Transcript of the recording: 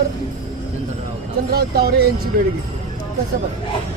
चंद्रराव तावरे यांची भेट घेतली, कसं बघ?